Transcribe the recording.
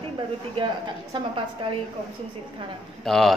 Baru 3 sama 4 kali konsumsi sekarang. Oh.